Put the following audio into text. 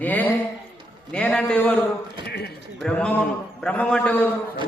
నేనంటే ఎవరు? బ్రహ్మమును. బ్రహ్మం అంటే ఎవరు?